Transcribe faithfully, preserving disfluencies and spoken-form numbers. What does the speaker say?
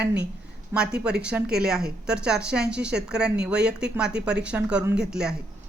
माती परीक्षण केले आहे, तर चारशे ऐंशी शेतकऱ्यांनी वैयक्तिक माती परीक्षण करून घेतले आहे.